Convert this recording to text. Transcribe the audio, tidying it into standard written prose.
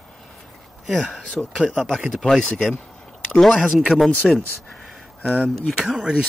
Yeah, sort of click that back into place again. Light hasn't come on since. You can't really